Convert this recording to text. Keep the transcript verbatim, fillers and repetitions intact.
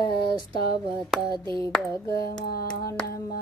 स्तव तदि भगवान।